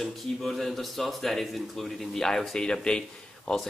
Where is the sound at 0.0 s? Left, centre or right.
Centre.